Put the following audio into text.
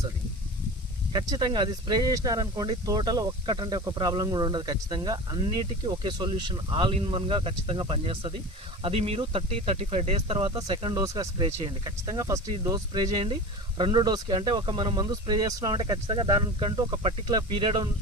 ఖచ్చితంగా అది స్ప్రే చేసినారనుకోండి, తోటలో ఒక్కటంటే ఒక ప్రాబ్లం కూడా ఉండదు. ఖచ్చితంగా అన్నిటికీ ఒకే solution, all in వన్గా ఖచ్చితంగా పనిచేస్తుంది. అది మీరు 30-35 డేస్ తర్వాత సెకండ్ డోస్గా స్ప్రే చేయండి. ఖచ్చితంగా ఫస్ట్ ఈ డోస్ స్ప్రే చేయండి. రెండో డోస్కి అంటే ఒక మనం మందు స్ప్రే చేస్తున్నామంటే ఖచ్చితంగా దానికంటూ ఒక పర్టికులర్ పీరియడ్.